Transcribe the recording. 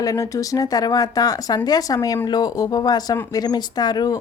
చూసిన తర్వాత సంధ్యా సమయంలో ఉపవాసం విరమిస్తారు.